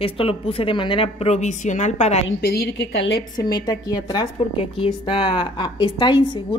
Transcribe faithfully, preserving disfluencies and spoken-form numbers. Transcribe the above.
Esto lo puse de manera provisional para impedir que Caleb se meta aquí atrás, porque aquí está, está inseguro.